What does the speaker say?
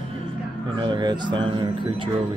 Another headstone and a creature over